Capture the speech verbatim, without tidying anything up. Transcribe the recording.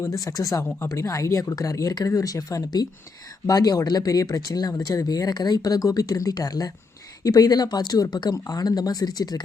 வந்து சக்ஸஸ் ஆகும் அப்படின்னு ஐடியா கொடுக்குறாரு. ஏற்கனவே ஒரு ஷெஃப் அனுப்பி பாக்யா ஹோட்டலில் பெரிய பிரச்சனைலாம் வந்துச்சு, அது வேற கதை. இப்போ தான் கோபி திருந்திட்டார்ல. இப்போ இதெல்லாம் பார்த்துட்டு ஒரு பக்கம் ஆனந்தமாக சிரிச்சிட்டு இருக்காங்க.